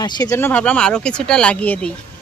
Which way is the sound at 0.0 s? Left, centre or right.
Centre.